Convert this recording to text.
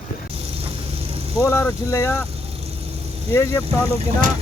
ಕೋಲಾರ ಜಿಲ್ಲೆಯ KGF ತಾಲೂಕಿನ.